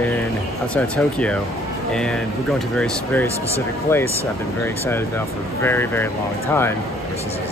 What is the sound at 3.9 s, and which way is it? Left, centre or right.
Speech, centre.